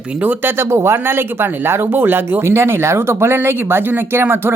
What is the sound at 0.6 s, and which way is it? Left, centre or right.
Speech, right.